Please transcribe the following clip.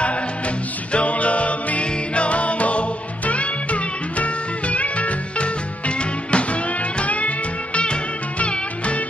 She don't love me no more.